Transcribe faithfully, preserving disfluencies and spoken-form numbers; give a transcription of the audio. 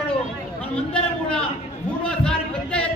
మనమందరం కూడా మూడోసారి పెద్ద.